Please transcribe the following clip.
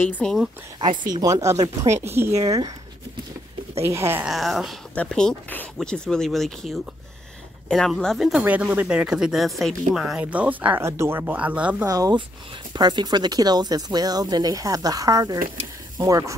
Amazing. I see one other print here. They have the pink, which is really, really cute. And I'm loving the red a little bit better because it does say be mine. Those are adorable. I love those. Perfect for the kiddos as well. Then they have the harder, more